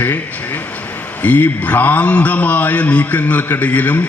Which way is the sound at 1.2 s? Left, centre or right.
Left.